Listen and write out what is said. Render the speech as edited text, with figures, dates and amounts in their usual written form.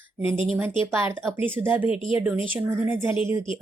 नंदिनी म्हणते, पार्थ, आपली सुद्धा भेट या डोनेशनमधूनच झालेली होती.